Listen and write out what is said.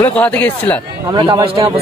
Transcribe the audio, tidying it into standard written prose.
তোমরা কোথা থেকে এসেছিলা? আমরা কাপাসডাঙ্গা।